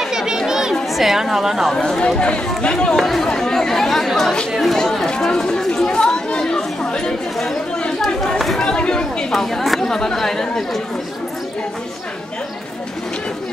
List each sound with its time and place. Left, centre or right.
0.0 s chatter: centre
0.5 s a sound: centre
1.8 s speech: centre
3.0 s speech: centre
4.7 s chatter: centre
8.4 s chatter: centre
8.6 s chatter: centre
9.3 s speech: centre